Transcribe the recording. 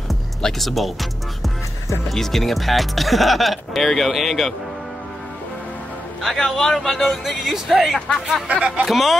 Like it's a bowl. He's getting it packed. There we go, and go. I got water in my nose, nigga, you straight. Come on.